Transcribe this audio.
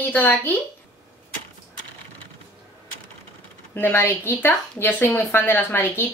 De aquí, de mariquita. Yo soy muy fan de las mariquitas.